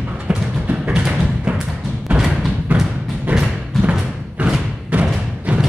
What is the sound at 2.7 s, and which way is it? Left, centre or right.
Music, right.